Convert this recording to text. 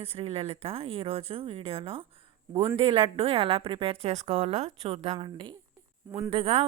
శ్రీలలిత. ఈరోజు వీడియోలో బూందీ లడ్డు ఎలా ప్రిపేర్ చేసుకోవాలో చూద్దామండి. ముందుగా